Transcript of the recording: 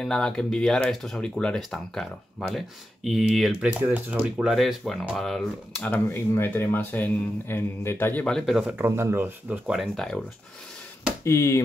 Nada que envidiar a estos auriculares tan caros, ¿vale? Y el precio de estos auriculares, bueno, ahora me meteré más en detalle, ¿vale? Pero rondan los 40 euros. Y